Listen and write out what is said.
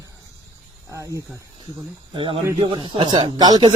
ইয়ে কার্ড কি বলে? আচ্ছা, কালকে।